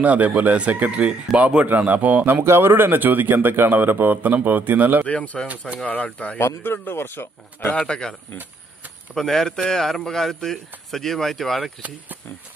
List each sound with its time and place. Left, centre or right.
0.0 s speech: right
1.8 s speech: right
2.4 s speech: right
5.0 s speech: left
6.3 s speech: left
7.7 s speech: centre